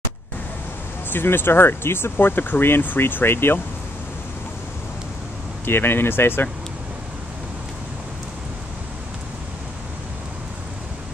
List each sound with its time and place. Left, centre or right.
1.1 s speech: left
5.7 s speech: left